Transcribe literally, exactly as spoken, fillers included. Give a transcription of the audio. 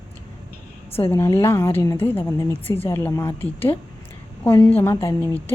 So இது நல்லா ஆறினது. இதை வந்து மிக்சி ஜாரில் மாற்றிட்டு கொஞ்சமாக தண்ணி விட்டு.